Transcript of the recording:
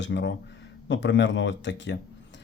Розміру. Ну, примерно от такі.